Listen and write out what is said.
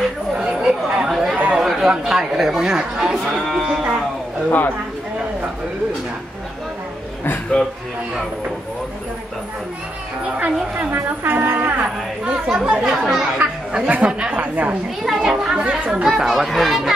ร่างไทยก็ได้พวกนี้ นี่ค่ะนี่ค่ะมาแล้วค่ะ ได้ส่งได้ส่ง ผ่านยาก สาวว่าเท่